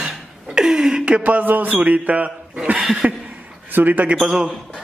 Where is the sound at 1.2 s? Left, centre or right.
Right.